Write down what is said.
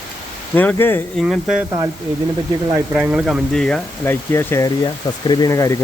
നിങ്ങൾക്ക് ഇങ്ങനത്തെ ഇതിനെ പറ്റിയൊക്കെയുള്ള അഭിപ്രായങ്ങൾ കമൻറ്റ് ചെയ്യുക, ലൈക്ക് ചെയ്യുക, ഷെയർ ചെയ്യുക, സബ്സ്ക്രൈബ് ചെയ്യുന്ന കാര്യങ്ങൾ.